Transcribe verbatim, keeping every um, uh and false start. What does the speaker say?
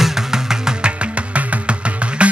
(no speech)